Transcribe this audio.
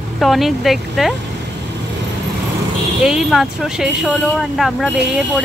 Tonic দেখতে। এই মাত্র শেষ হলো অ্যান্ড আমরা বেরিয়ে পড়ে।